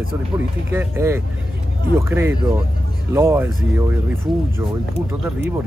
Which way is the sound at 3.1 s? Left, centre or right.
Centre.